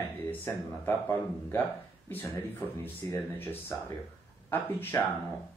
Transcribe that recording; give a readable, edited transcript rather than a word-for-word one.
Ed essendo una tappa lunga, bisogna rifornirsi del necessario. A Picciano